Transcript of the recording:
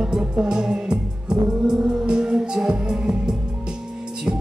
ระบายหัวใจ ที่